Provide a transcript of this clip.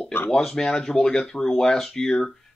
It was manageable to get through last year.